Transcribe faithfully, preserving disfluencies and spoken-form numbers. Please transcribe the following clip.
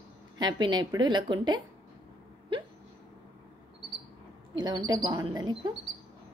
హ్యాపీనా ఇప్పుడు ఇలా కొంటే? ఇలా ఉంటే బాగుందా నీకు?